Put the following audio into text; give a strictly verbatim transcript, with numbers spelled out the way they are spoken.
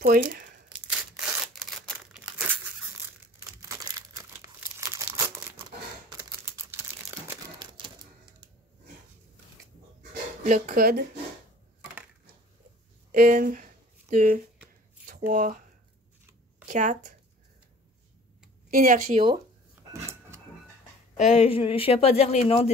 Poil. Le code. un, deux, trois, quatre. Energio. Euh, je ne vais pas dire les noms des